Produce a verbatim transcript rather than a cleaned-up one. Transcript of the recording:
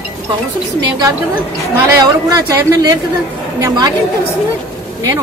Councils మేము కాదు కదా, మాలో ఎవరు కూడా చైర్మన్ లేరు కదా, మేము మాకేం తెలుస్తుంది? నేను.